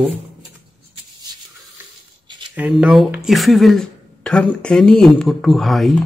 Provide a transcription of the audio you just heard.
And now if we will turn any input to high,